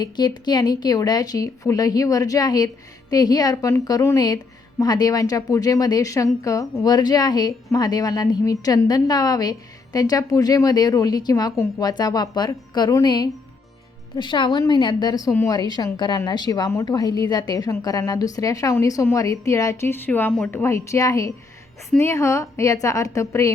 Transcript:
केतकी आणि केवड्याची फुलंही वर्ज्य आहेत, तेही अर्पण करू नयेत. महादेवांच्या पूजेमध्ये शंख वर्ज्य आहे. महादेवांना नेहमी चंदन लावावे. त्यांच्या पूजेमध्ये रोली किंवा कुंकवाचा वापर करू नये. तर श्रावण महिन्यात दर सोमवारी शंकरांना शिवामूठ वाहिली जाते. शंकरांना दुसऱ्या श्रावणी सोमवारी तिळाची शिवामूठ व्हायची आहे. स्नेह याचा अर्थ प्रेम.